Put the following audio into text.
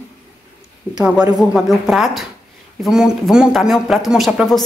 Então agora eu vou arrumar meu prato e vou montar meu prato e mostrar pra vocês.